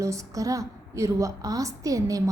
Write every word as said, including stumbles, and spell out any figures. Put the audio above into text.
ಗೋಸ್ಕರ ಇರುವ ಆಸ್ತಿಯನ್ನೇ.